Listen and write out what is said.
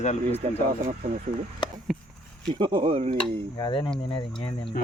వీడికి ఎంత వాసన వస్తుందో చూడు. అదే నేను తినేది, ఇంకేం తిన్నా.